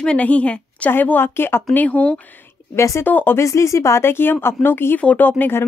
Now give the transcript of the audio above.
में नहीं है, चाहे वो आपके अपने हों। वैसे तो ऑब्वियसली सी बात है कि हम अपनों की ही फ़ोटो अपने घर।